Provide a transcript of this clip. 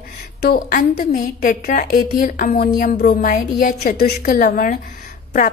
तो अंत में tetraethyl ammonium bromide या चतुष्क लवण प्राप्त।